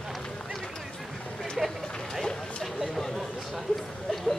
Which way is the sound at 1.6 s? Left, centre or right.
Centre.